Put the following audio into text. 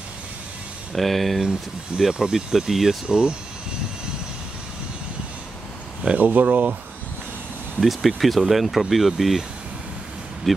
And they are probably 30 years old. And overall, this big piece of land probably will be